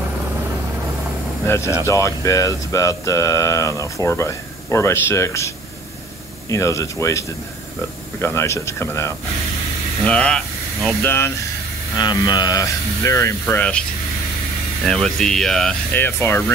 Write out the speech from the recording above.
That's his dog bed. It's about, I don't know, 4 by 6. He knows it's wasted, but look how nice that's coming out. All right, all done. I'm very impressed. And with the AFR